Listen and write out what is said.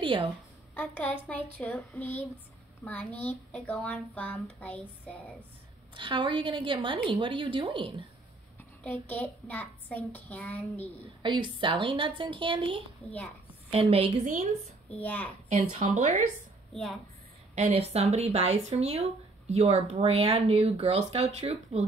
Video. Because my troop needs money to go on fun places. How are you going to get money? What are you doing? To get nuts and candy. Are you selling nuts and candy? Yes. And magazines? Yes. And tumblers? Yes. And if somebody buys from you, your brand new Girl Scout troop will